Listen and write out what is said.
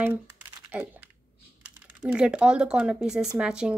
L. You'll get all the corner pieces matching.